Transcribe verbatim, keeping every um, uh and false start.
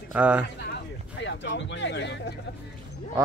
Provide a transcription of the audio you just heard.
À.